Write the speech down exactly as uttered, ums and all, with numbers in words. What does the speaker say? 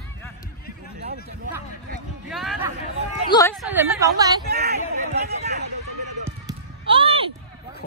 Rồi, sao để mất bóng vậy? Ôi.